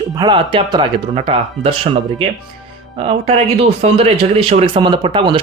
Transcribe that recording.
ಬಹಳ ಅತ್ಯಾಪ್ತರಾಗಿದ್ದರು ನಟ ದರ್ಶನ್ ಅವರಿಗೆ. ಒಟ್ಟಾರೆಯಾಗಿ ಇದು ಸೌಂದರ್ಯ ಜಗದೀಶ್ ಅವರಿಗೆ ಸಂಬಂಧಪಟ್ಟ ಒಂದಷ್ಟು.